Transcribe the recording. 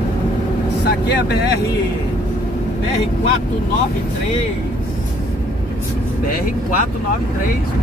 Isso aqui é BR 493. BR 493.